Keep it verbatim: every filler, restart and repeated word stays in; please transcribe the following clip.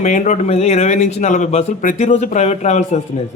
Main road మీద ఇరవై నుంచి నలభై బస్సులు ప్రతిరోజు ప్రైవేట్ ట్రావెల్స్ వస్తున్నాయి.